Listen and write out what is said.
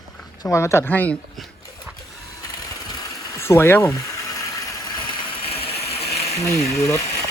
ช่างวันก็จัดให้ สวยครับผม นี่ดูรถ